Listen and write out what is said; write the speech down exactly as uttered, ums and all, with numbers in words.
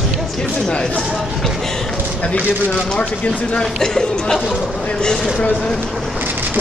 Ginsu knife. Have you given uh, Mark a Ginsu knife for the anniversary present?